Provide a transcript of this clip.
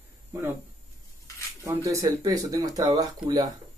Bueno, ¿cuánto es el peso? Tengo esta báscula.